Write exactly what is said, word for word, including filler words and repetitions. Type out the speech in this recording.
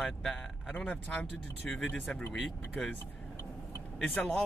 That I don't have time to do two videos every week because it's a lot.